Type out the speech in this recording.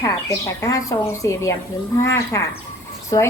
ค่ะ เป็นตะกร้าทรงสี่เหลี่ยมผืนผ้าค่ะ สวย